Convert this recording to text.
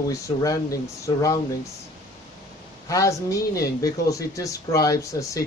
Surroundings has meaning because it describes a